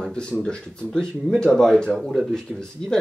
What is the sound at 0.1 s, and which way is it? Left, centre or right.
Speech, centre.